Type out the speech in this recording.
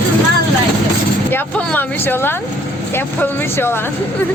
Yapılmamış olan, yapılmış olan.